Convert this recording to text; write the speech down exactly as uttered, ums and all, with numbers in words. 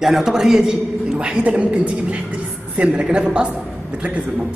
يعني يعتبر هي دي الوحيدة اللي ممكن تيجي بالحتة دي سنة، لكنها في الأصل بتركز بالمنطق.